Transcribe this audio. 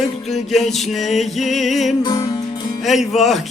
Döktü gençliğim, eyvah.